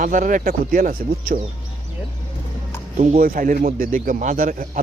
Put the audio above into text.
মাজারের একটা খতিয়ান আছে, বুঝছো? তুমি ওই ফাইলের মধ্যে দেখবে মাজার।